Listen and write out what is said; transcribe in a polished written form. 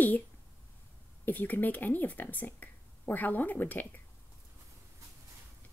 If you can make any of them sink, or how long it would take.